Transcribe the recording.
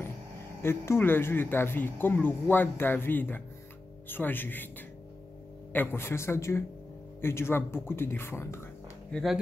Et tous les jours de ta vie, comme le roi David, sois juste. Aie confiance à Dieu et Dieu va beaucoup te défendre. Regardez.